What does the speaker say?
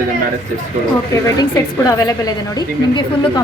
Marriage ಸೆಟ್ಸ್ಗಳು. Okay, wedding sets ಕೂಡ available ಇದೆ ನೋಡಿ. ನಿಮಗೆ ಫುಲ್.